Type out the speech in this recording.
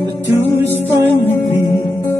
The two is fine with me.